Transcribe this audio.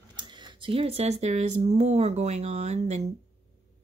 So here it says there is more going on than